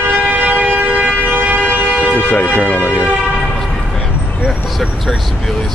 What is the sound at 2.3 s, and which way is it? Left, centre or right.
Speech, left.